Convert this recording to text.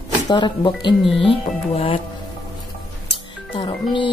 Storage box ini buat taruh mie.